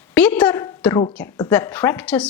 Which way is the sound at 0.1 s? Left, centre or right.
Centre.